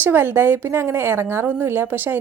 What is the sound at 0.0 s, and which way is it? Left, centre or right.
A woman's voice, right.